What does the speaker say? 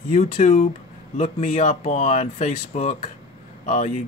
YouTube. Look me up on Facebook. You